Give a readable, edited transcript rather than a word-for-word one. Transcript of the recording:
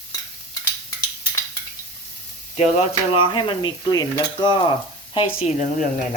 เดี๋ยวเราจะรอให้มันมีกลิ่นแล้วก็ให้สีเหลืองๆหน่อยนะ